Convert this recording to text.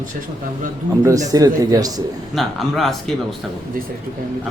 আমরা সিলেট থেকে আসছি। না, আমরা আজকে ব্যবস্থা করব। জি স্যার, একটু।